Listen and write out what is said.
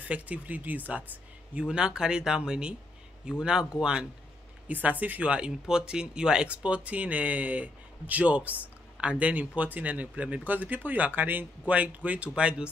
Effectively do is that you will now carry that money, you will now go and it's as if you are importing, you are exporting jobs and then importing unemployment, because the people you are carrying going to buy those.